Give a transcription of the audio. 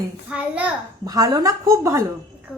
ভালো। ভালো না খুব ভালো?